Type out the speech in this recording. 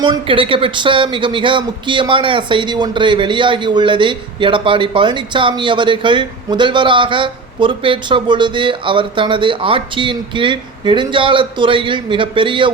முன் கிடைக்கப்பெற்ற மிக மிக முக்கியமான செய்தி ஒன்று வெளியாகி உள்ளது. எடப்பாடி பழனிசாமி அவர்கள் முதல்வராக பொறுப்பேற்ற பொழுது அவர் தனது ஆட்சியின் கீழ் நெடுஞ்சாலைத்துறையில் மிகப்பெரிய